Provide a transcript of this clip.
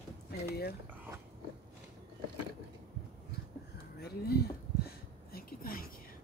Oh, yeah. Alrighty then. Thank you, thank you.